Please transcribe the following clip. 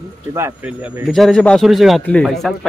ते बा अप्रिलिया. बिचाऱ्याची बासुरीची घातली. पैसाच.